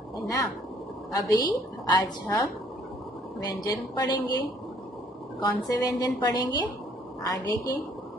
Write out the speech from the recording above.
है ना। अभी आज हम व्यंजन पढ़ेंगे। कौन से व्यंजन पढ़ेंगे? आगे के।